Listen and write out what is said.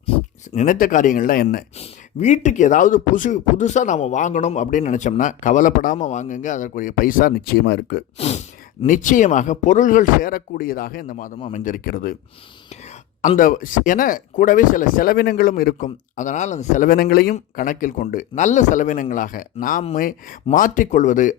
நினைத்த காரியங்கள்லாம் என்ன? வீட்டுக்கு ஏதாவது புதுசாக நாம் வாங்கணும் அப்படின்னு நினச்சோம்னா கவலைப்படாமல் வாங்குங்க. அதற்குரிய பைசா நிச்சயமாக இருக்குது. நிச்சயமாக பொருள்கள் சேரக்கூடியதாக இந்த மாதம் அமைந்திருக்கிறது. அந்த என கூடவே சில செலவினங்களும் இருக்கும். அதனால் அந்த செலவினங்களையும் கணக்கில் கொண்டு நல்ல செலவினங்களாக நாமே மாற்றிக்கொள்வது.